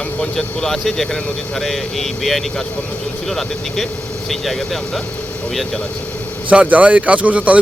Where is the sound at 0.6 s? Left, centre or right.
Centre.